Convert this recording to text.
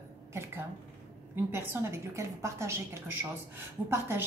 Quelqu'un, une personne avec laquelle vous partagez quelque chose, vous partagez.